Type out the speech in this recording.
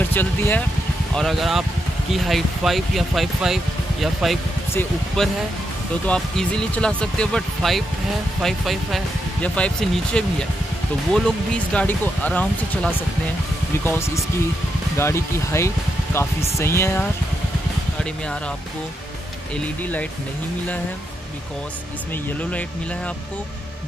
चलती है। और अगर आपकी हाइट 5 या 5'5 या 5 से ऊपर है तो आप इजीली चला सकते हो, बट 5 है, 5'5 है या 5 से नीचे भी है तो वो लोग भी इस गाड़ी को आराम से चला सकते हैं, because इसकी गाड़ी की हाइट काफ़ी सही है यार। गाड़ी में यार आपको LED light नहीं मिला है, because इसमें येलो लाइट मिला है आपको।